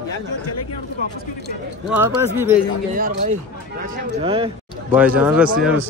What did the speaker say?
वापस भी भेजेंगे यार भाई। भाईजान रस्सियाँ।